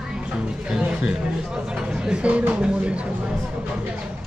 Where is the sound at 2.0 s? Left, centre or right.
Right.